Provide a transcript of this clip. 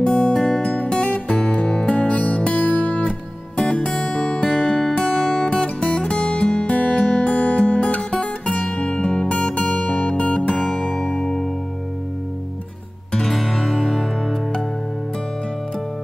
(no speech)